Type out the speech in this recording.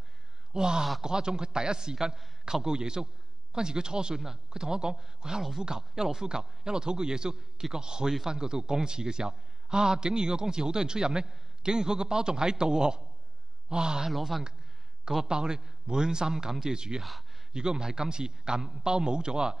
哇！嗰一種佢第一時間求告耶穌，嗰陣時佢初信啊，佢同我講，佢一路呼求，一路呼求，一路禱告耶穌，結果去翻嗰度公廁嘅時候，啊！竟然個公廁好多人出入呢，竟然佢個包仲喺度喎！哇！攞翻嗰個包咧，滿心感謝主啊！如果唔係今次銀包冇咗啊！